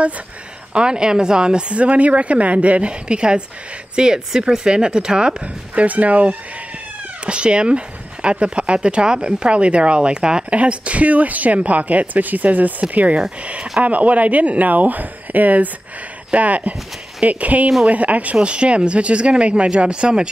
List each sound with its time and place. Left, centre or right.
0.7 s speech: right
1.8 s speech: right
5.4 s speech: right
7.2 s speech: right